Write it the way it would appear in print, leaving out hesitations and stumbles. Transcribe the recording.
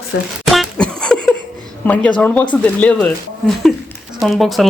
ಮಂಗೆ sound box ಎಲ್ಲಿ ಅದು? Sound box.